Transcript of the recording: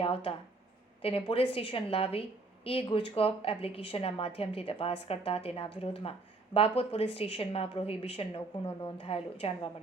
આવતા તેને police station લાવી ઈ ગુજકોપ એપ્લિકેશનના માધ્યમથી તપાસ કરતા તેના વિરોધમાં બાપોદ પોલીસ સ્ટેશનમાં પ્રોહિબિશનનો ગુનો નોંધાયેલો જાણવા મળ્યો.